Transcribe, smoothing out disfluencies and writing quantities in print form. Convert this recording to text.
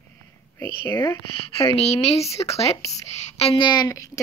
Right here. Her name is Eclipse. And then